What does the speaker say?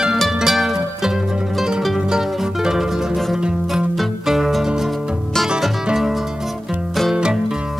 (no speech)